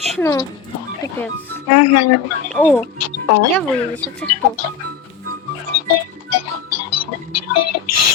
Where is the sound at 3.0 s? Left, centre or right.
Left.